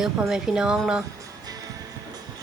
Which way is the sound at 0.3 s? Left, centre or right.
Centre.